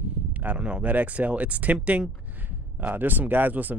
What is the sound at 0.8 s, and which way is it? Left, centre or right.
Speech, right.